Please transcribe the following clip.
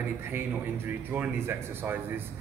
Any pain or injury during these exercises.